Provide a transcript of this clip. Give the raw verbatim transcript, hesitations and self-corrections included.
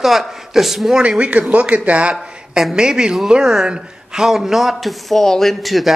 Thought this morning we could look at that and maybe learn how not to fall into that.